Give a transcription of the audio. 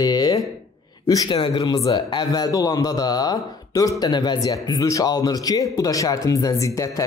3 dənə qırmızı əvvəldə olanda da 4 dənə vəziyyət düzülüş alınır ki, bu da şərtimizlə ziddiyyət.